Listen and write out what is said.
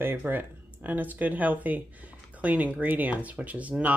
Favorite. And it's good, healthy, clean ingredients, which is not.